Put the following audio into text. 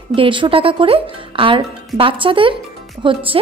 150 টাকা করে, আর বাচ্চাদের হচ্ছে।